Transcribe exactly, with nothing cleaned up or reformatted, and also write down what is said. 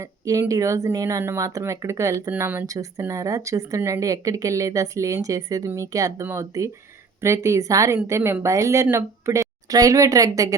ఏంటి ఈరోజు నేను అన్న మాత్రం ఎక్కడికి వెళ్తున్నామని చూస్తున్నారా? చూస్తుండండి, ఎక్కడికి వెళ్ళేది, అసలు ఏం చేసేది మీకే అర్థమవుద్ది. ప్రతిసారి ఇంతే, మేము బయలుదేరినప్పుడే రైల్వే ట్రాక్ దగ్గర.